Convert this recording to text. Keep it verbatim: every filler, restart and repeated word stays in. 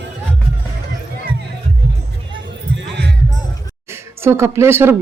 So Kapileshwara.